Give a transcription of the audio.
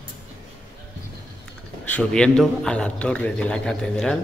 Subiendo a la torre de la catedral.